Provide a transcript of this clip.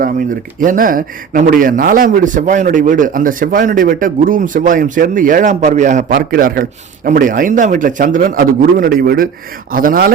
அமைந்திருக்கு. ஏன்னா நம்முடைய 4ஆம் வீடு செவ்வாயினுடைய வீடு. அந்த செவ்வாயினுடைய வீட்டை குருவும் செவ்வாயும் சேர்ந்து 7ஆம் பார்வையாக பார்க்கிறார்கள். நம்முடைய 5ஆம் வீட்டில் சந்திரன், அது குருவினுடைய வீடு. அதனால